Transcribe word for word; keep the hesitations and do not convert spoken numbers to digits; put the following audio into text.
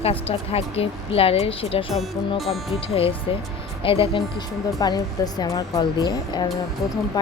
কাজটা থাকে পিলারের, সেটা সম্পূর্ণ কমপ্লিট হয়ে গেছে। এই দেখেন কি সুন্দর পানি উঠতেছে আমার কল দিয়ে। আর প্রথম।